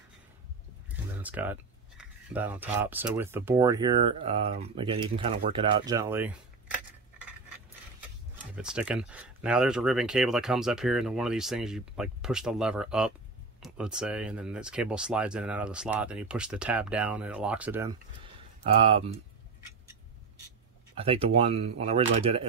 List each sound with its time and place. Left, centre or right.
0.8 s speech: centre
8.5 s speech: centre
20.9 s speech: centre